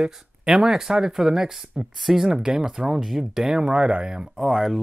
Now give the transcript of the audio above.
Am I excited for the next season of Game of Thrones? You damn right I am. Oh, I